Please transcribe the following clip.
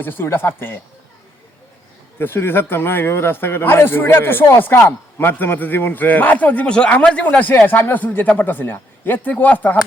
চুরিটা ছাড়তে। তো চুরি ছাড়তাম না এইভাবে রাস্তাঘাটে। আরে চুরিটা তো সহজ কাম। মারতে মারতে জীবন শেষ। মাত্র জীবন শেষ, আমার জীবনটা শেষ, আমি আর চুরি যেতে পারতাছি না। এর থেকে অবস্থা।